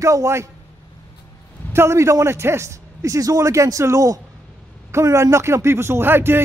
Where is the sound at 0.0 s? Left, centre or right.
Right.